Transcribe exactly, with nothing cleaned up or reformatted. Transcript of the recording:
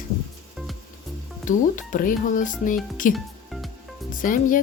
Тут приголосний К. Це.